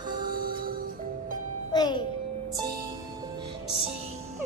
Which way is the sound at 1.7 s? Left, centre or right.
Centre.